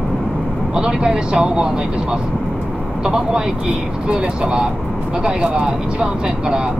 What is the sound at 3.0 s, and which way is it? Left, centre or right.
Speech, centre.